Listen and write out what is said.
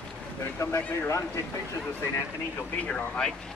Gonna come back later on and take pictures of St. Anthony. He'll be here all night.